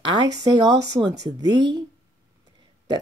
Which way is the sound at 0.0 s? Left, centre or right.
Centre.